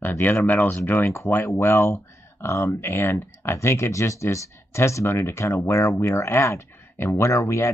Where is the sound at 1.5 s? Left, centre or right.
Left.